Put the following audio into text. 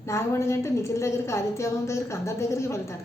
నాగమణికంఠ నిఖిల్ దగ్గరికి, ఆదిత్యబాబు దగ్గరికి, అందరి దగ్గరికి వెళ్తాడు.